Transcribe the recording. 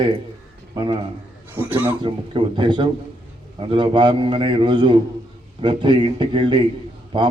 మన ముఖ్యమంత్రి ముఖ్య ఉద్దేశం. అందులో భాగంగానే ఈరోజు ప్రతి ఇంటికి వెళ్ళి.